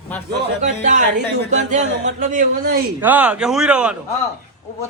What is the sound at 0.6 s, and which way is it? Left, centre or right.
Speech, right.